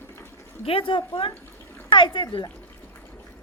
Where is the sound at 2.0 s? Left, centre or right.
Left.